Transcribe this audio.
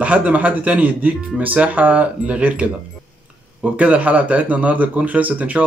لحد ما حد تاني يديك مساحة لغير كده. وبكده الحلقة بتاعتنا النهارده تكون خلصت ان شاء.